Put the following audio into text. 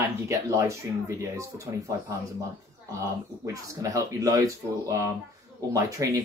And you get live streaming videos for £25 a month, which is going to help you loads for all my training.